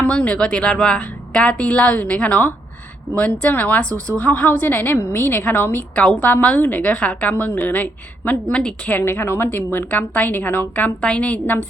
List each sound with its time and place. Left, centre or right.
0.0 s a woman's voice: centre
5.9 s a woman's voice: centre
8.9 s a woman's voice: left